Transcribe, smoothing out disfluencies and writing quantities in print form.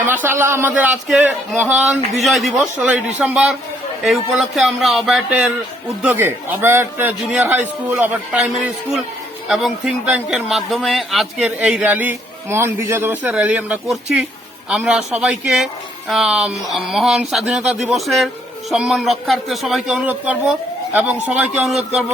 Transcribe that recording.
মাশাআল্লাহ, আমাদের আজকে মহান বিজয় দিবস 16ই ডিসেম্বর। এই উপলক্ষে আমরা অব্যাটের উদ্যোগে অব্যাট junior high school, অব্যাট primary school এবং থিঙ্ক ট্যাঙ্কের মাধ্যমে আজকের এই র্যালি, মহান বিজয় দিবসের র্যালি আমরা করছি। আমরা সবাইকে মহান স্বাধীনতা দিবসের সম্মান রক্ষার্থে সবাইকে অনুরোধ করব এবং সবাইকে অনুরোধ করব।